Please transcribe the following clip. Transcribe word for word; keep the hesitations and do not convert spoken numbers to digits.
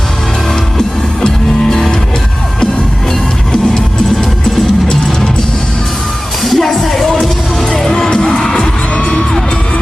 อยากใส่โอนี่ต้องเจนั่น